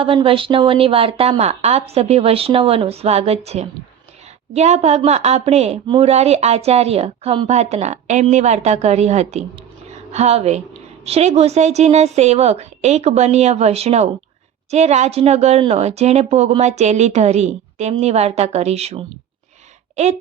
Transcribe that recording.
વૈષ્ણવોની વાર્તામાં આપ સભી વૈષ્ણવોનું સ્વાગત છે. ગયા ભાગમાં આપણે મુરારી આચાર્ય ખંભાતના એમની વાર્તા કરી હતી. હવે શ્રી ગોસાઈજીના સેવક એક બનિયા વૈષ્ણવ, જે રાજનગરનો, જેણે ભોગમાં ચેલી ધરી, તેમની વાર્તા કરીશું. એ.